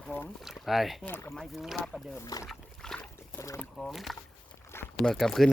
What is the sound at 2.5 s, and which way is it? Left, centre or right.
Dog, centre.